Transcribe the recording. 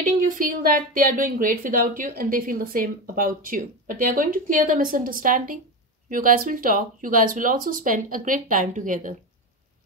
You feel that they are doing great without you and they feel the same about you. But they are going to clear the misunderstanding. You guys will talk. You guys will also spend a great time together.